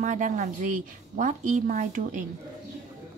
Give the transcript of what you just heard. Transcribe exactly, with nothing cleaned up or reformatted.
Mai đang làm gì? What is Mai doing?